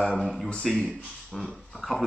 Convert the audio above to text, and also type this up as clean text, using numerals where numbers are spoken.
You'll see on a couple of